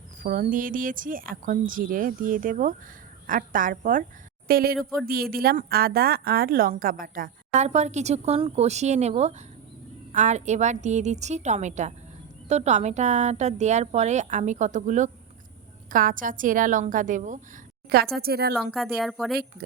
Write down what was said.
ফোড়ন দিয়ে দিয়েছি, এখন জিরে দিয়ে দেব। আর তারপর তেলের উপর দিয়ে দিলাম আদা আর লঙ্কা বাটা। তারপর কিছুক্ষণ কষিয়ে নেব। আর এবার দিয়ে দিচ্ছি টমেটো। তো টমেটোটা দেওয়ার পরে আমি কতগুলো কাঁচা চেরা লঙ্কা দেব। কাঁচা চেরা লঙ্কা দেওয়ার পরে।